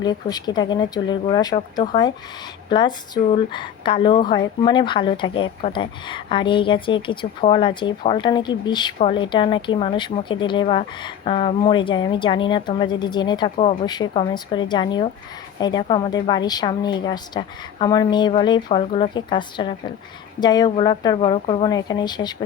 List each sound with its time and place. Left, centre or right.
0.0 s a woman's voice: centre